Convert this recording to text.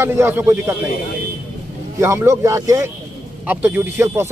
लीजिए, उसमें कोई दिक्कत नहीं है कि हम लोग जाके अब तो जुडिशियल प्रोसेस।